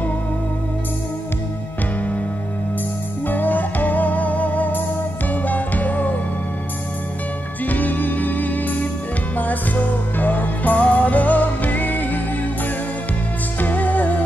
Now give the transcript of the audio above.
Wherever I go, deep in my soul, a part of me will still.